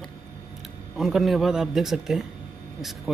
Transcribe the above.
On करने के बाद आप देख सकते हैं इसका।